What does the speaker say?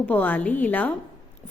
పోవాలి ఇలా.